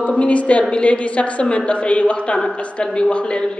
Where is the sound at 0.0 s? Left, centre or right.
Left.